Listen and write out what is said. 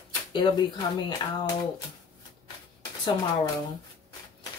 It'll be coming out tomorrow.